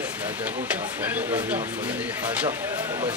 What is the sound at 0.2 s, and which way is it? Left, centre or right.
Speech, centre.